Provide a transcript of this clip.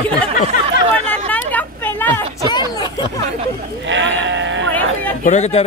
Con las nalgas peladas, Chele. Por eso yo Pero es que te